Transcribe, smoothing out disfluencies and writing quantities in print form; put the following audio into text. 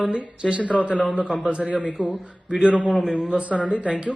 ఉంది, చేసిన తర్వాత ఎలా ఉందో కంపల్సరీగా మీకు వీడియో రూపంలో మీ ముందు వస్తానండి. Thank you.